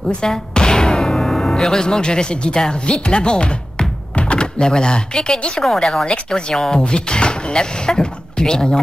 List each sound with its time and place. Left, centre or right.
0.1 s speech: centre
6.0 s speech: centre